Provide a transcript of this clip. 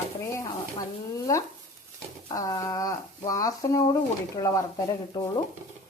മാത്രമേ നല്ല വാസനയോട് കൂടിയിട്ടുള്ള വറുത്തര കിട്ടുള്ളൂ.